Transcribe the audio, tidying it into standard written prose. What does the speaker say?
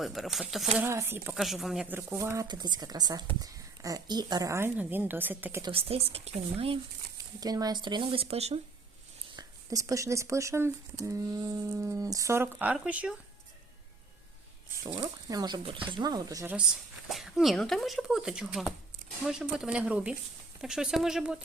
Виберу фотографії, покажу вам, як друкувати. Дивіться, яка краса. І реально він досить таки товстий. Скільки він має? Скільки він має сторінок, десь пише. Десь пише, десь пише. 40 аркушів. 40? Не може бути, щось мало дуже раз. Ні, ну то може бути, чого? Може бути, вони грубі. Так що все може бути.